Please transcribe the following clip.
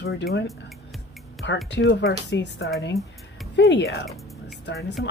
We're doing part 2 of our seed starting video. Starting some